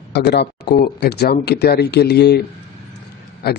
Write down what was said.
अगर आपको एग्ज़ाम की तैयारी के लिए।